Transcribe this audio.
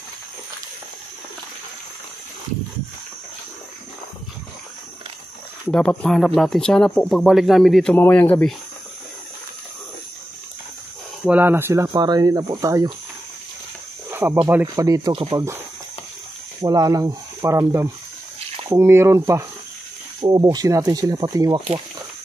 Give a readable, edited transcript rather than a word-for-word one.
Dapat mahanap natin. Sana po pagbalik namin dito mamayang gabi, wala na sila para hindi na po tayo babalik pa dito kapag wala nang paramdam. Kung meron pa, uubusin natin sila pati yung wakwak.